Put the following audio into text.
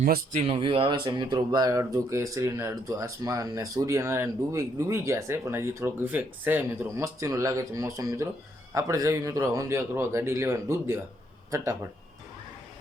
મસ્તીનો view આવે છે મિત્રો બહાર, અડધું કેસરી ને અડધું આસમાન ને સૂર્યનારાયણ ડૂબી ડૂબી ગયા છે, પણ હજી થોડોક ઇફેક્ટ છે મિત્રો. મસ્તીનું લાગે છે મોસમ મિત્રો. આપણે જવી મિત્રો હોંદિયા કરવા, ગાડી લેવા, દૂધ દેવા ફટાફટ.